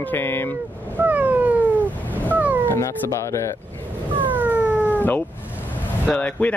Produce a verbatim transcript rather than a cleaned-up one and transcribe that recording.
Came, and that's about it. Nope. They're like, we don't.